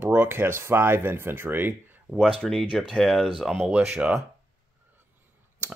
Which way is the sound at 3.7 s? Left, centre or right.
Centre.